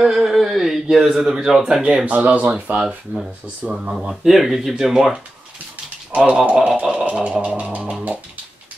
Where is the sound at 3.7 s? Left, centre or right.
Centre.